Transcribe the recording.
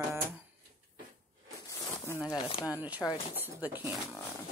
And I gotta find the charger to the camera.